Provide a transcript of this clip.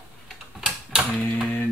And